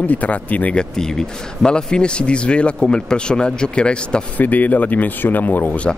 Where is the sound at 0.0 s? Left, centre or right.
Left.